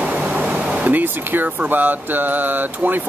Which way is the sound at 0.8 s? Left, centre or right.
Right.